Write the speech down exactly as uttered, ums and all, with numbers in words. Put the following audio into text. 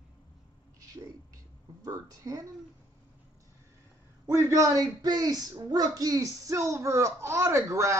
Jake Virtanen. We've got a base rookie silver autograph.